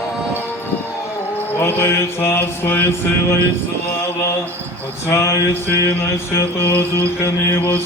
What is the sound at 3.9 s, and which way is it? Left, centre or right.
Mantra, left.